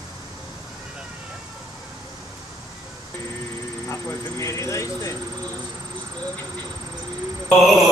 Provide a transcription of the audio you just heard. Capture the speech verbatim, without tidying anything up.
Από εφημερίδα είστε;